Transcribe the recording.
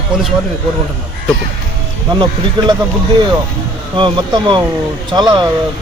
Police వారిని మేము కోరుకుంటున్నాం. నన్ను పిడికిళ్లతో గుద్ది మొత్తం చాలా.